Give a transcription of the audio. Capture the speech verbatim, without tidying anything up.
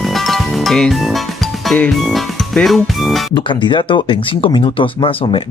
En el Perú. Tu candidato en cinco minutos más o menos.